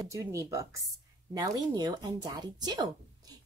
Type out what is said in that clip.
Dewdney books, Nellie New and Daddy Too.